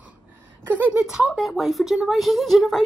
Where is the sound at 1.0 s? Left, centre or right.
Centre.